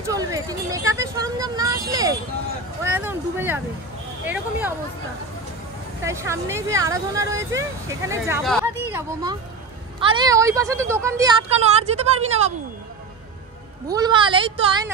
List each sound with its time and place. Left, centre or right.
0.1 s speech: centre
6.0 s speech: centre
8.5 s speech: centre
9.9 s speech: centre
11.8 s speech: right
13.8 s speech: centre